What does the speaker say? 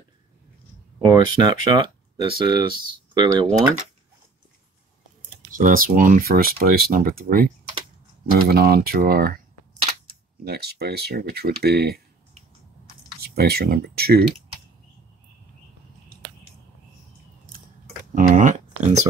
Or snapshot. This is clearly a 1. So that's 1 for space number 3. Moving on to our next spacer, which would be spacer number 2. All right, and so